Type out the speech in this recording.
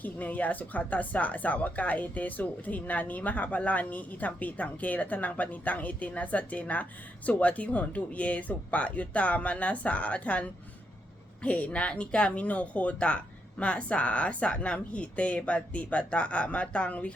Dakkhiṇeyyā sugatassa sāvakā, etesu dinnāni mahapphalāni, idampi saṅghe ratanaṃ paṇītaṃ, etena saccena suvatthi hotu. Ye suppayuttā manasā daḷhena, nikkāmino gotamasāsanamhi, te pattipattā amataṃ